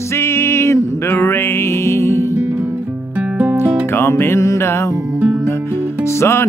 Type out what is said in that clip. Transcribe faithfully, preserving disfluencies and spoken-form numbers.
Seen the rain coming down sunny.